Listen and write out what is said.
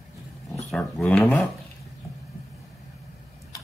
We'll start gluing them up.